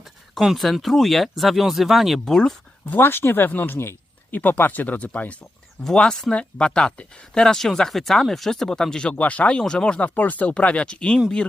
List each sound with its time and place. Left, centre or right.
0.0 s speech: centre
2.8 s speech: left